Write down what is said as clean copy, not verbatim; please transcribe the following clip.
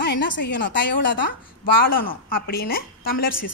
என்ன செய்யணும்? தயவுல தான் வாழணும் அப்படின்னு தமிழரசி.